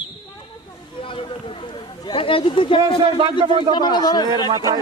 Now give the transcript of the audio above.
এদিক থেকে। মাথায়।